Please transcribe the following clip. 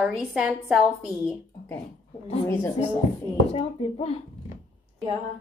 Recent selfie. Okay. Recent selfie. Selfie pa. Yeah.